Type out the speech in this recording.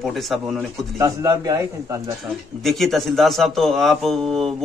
रिपोर्टें सब उन्होंने खुद ली। तहसीलदार भी आए थे? तहसीलदार साहब? देखिए, तहसीलदार साहब तो आप।